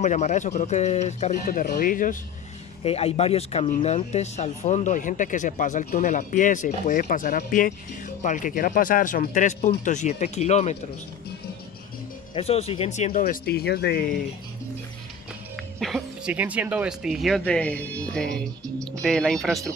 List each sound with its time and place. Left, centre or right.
0.0 s speech: left
12.4 s speech: left
15.8 s speech: centre